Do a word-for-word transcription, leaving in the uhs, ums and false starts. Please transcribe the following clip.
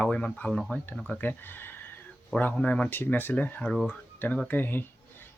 ইমান ভাল নহয়, তেনেকুৱাকৈ পঢ়া শুনা ইমান ঠিক নাছিলে আৰু তেনেকুৱাকৈ সেই।